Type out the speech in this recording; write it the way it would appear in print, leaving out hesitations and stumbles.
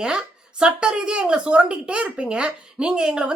சட்ட ரீதியா எங்களை சுரண்டிக்கிட்டே இருப்பீங்க. நீங்க எங்களை வந்து.